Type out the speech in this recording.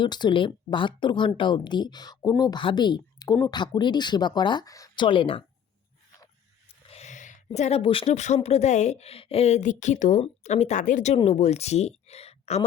Periods হলে 72 ঘন্টা অবধি কোনোভাবেই কোনো ঠাকুরেরই সেবা করা চলে না। যারা বৈষ্ণব সম্প্রদায়ে দীক্ষিত, আমি তাদের জন্য বলছি।